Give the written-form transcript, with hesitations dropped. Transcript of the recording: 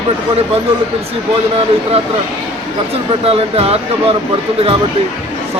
పెట్టుకొని బంధువులు పిలిచి భోజనాలు ఇతరత్ర ఖర్చులు పెట్టాలంటే ఆర్థిక భారం పడుతుంది కాబట్టి.